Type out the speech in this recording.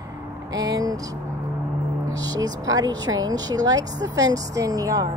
And she's potty trained. She likes the fenced-in yard.